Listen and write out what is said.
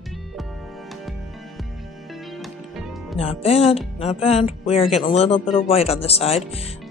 Not bad, not bad. We are getting a little bit of white on this side.